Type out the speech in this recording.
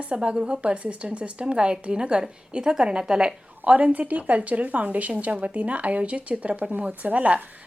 सभागृह, persistent system, Gayatri Nagar इथं करण्यात आलंय. Orange city cultural फाउंडेशनच्या वतीनं आयोजित चित्रपट महोत्सवाला.